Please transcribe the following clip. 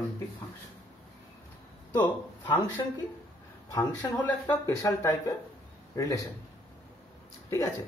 Function. তো function কি? Function হলো একটা স্পেশাল টাইপের রিলেশন, ঠিক আছে?